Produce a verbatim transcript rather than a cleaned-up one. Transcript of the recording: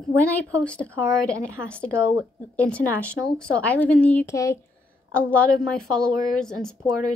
When I post a card and it has to go international, so I live in the U K, a lot of my followers and supporters